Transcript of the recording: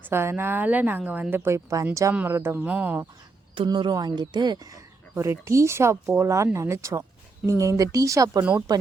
So அதனால் நாங்கள் வந்து போய் பஞ்சாமிர்தமும் துண்ணூறும் வாங்கிட்டு ஒரு டீ ஷாப் போகலான்னு நினச்சோம். நீங்கள் இந்த டீ ஷாப்பை நோட் பண்ணி.